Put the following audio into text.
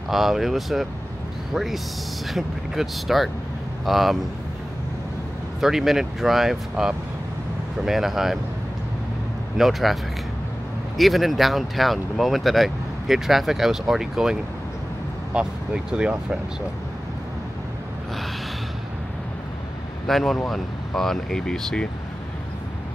It was a pretty good start. 30-minute drive up from Anaheim, no traffic. Even in downtown, the moment that I hit traffic, I was already going off, like, to the off-ramp. So 911 on ABC.